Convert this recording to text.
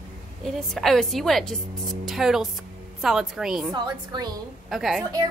It is. Oh, so you want it just total solid screen. Solid screen. Okay. So air.